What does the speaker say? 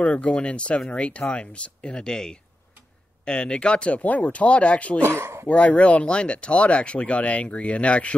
Going in 7 or 8 times in a day. And it got to a point where Todd actually, where I read online that Todd actually got angry and